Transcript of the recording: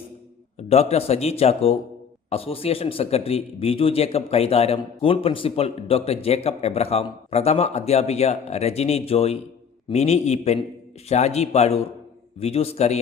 Doctor Saji Chacko, association secretary Biju Jacob Kaitharam, school principal doctor Jacob Abraham, പ്രഥമ അധ്യാപിക Rajani Joy, mini Eappen, Shaji Pazhoor, Viju Scaria.